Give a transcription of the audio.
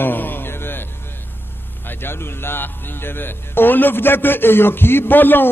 Àjálù ńlá ní jẹ́ bẹ́ẹ̀. Òun ló fi jẹ́ pé èèyàn kì í bọ́ lọ́hùn.